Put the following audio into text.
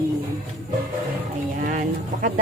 Ayan.